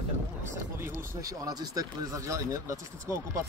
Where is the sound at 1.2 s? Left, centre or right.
Right.